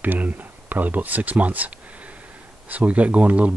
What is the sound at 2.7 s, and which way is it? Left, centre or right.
Speech, right.